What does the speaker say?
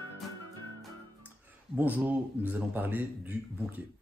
Bonjour, nous allons parler du bouquet.